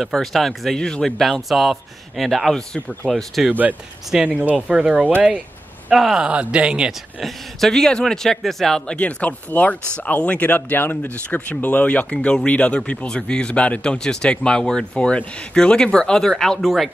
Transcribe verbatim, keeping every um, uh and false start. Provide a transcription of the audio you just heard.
The first time, because they usually bounce off, and I was super close too, but standing a little further away, ah, dang it. So if you guys want to check this out, again, it's called Flarts. I'll link it up down in the description below. Y'all can go read other people's reviews about it. Don't just take my word for it. If you're looking for other outdoor